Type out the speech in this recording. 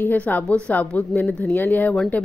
है साबुत साबुत मैंने धनिया लिया है 1 टेबल।